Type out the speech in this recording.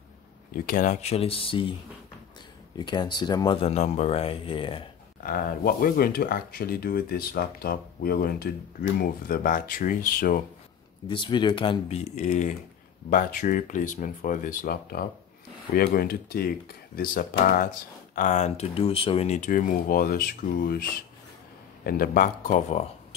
You can actually see, you can see the model number right here. And what we're going to actually do with this laptop, we are going to remove the battery. So this video can be a battery replacement for this laptop. We are going to take this apart, and to do so we need to remove all the screws in the back cover.